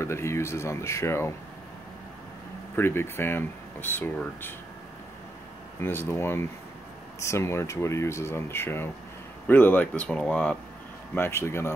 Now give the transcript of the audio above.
That he uses on the show. Pretty big fan of swords. And this is the one similar to what he uses on the show. Really like this one a lot. I'm actually gonna